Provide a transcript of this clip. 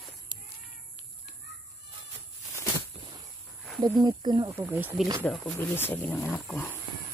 Dagmit ko na ako guys. Bilis daw ako, bilis sabi ng anak ko.